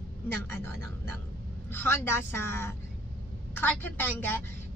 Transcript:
Ng Honda sa Clark, Pampanga.